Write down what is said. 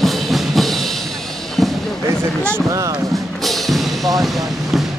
איזה משמר.